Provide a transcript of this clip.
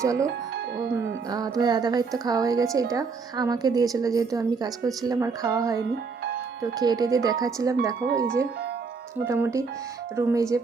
চলো, তোমার দাদাভাইয়ের তো খাওয়া হয়ে গেছে, এটা আমাকে দিয়েছিলো, যেহেতু আমি কাজ করছিলাম আর খাওয়া হয়নি। তো খেয়ে টেয়ে দিয়ে দেখাচ্ছিলাম, দেখো এই যে মোটামুটি রুমে যে।